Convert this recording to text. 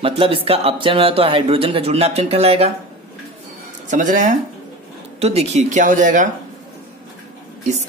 मतलब इसका अपचयन होगा तो हाइड्रोजन का जुड़ना अपचयन कहलाएगा, समझ रहे हैं। तो देखिए क्या हो जाएगा, इस।